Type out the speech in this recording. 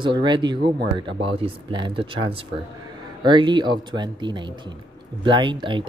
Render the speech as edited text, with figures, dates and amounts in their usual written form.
Already rumored about his plan to transfer early of 2019. Blind item.